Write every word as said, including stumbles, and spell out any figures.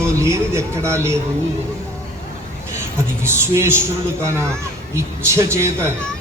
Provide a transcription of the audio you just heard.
లేనిది ఎక్కడా లేదు. అది విశ్వేశ్వరుడు తన ఇచ్ఛ చేత.